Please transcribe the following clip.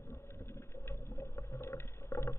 (no speech)